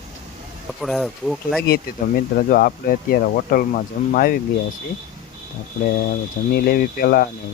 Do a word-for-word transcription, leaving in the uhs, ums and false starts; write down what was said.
આપણે ભૂખ લાગી હતી તો મિત્ર, જો આપણે અત્યારે હોટલમાં જમવા આવી ગયા છીએ, તો આપણે હવે જમી લેવી પહેલાં અને.